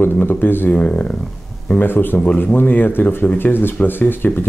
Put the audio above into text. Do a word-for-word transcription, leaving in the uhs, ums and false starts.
Που αντιμετωπίζει η μέθοδος του εμβολισμού είναι οι αρτηριοφλεβικές δυσπλασίες και